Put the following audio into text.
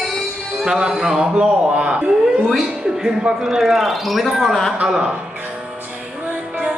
น่ารักเนาะหล่ออ่ะ อุ้ย เพลงเพราะจังเลยอ่ะ มึงไม่ต้องคอรัส เอาเหรอ